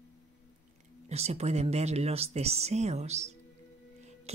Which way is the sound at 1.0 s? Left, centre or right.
Right.